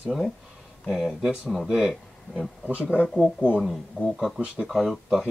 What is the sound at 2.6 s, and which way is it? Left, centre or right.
Speech, centre.